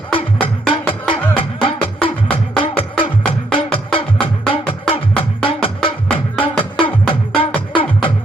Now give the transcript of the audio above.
(no speech)